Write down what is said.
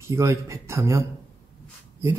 B가 베타면 얘도.